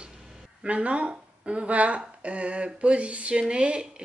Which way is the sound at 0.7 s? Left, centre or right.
Right.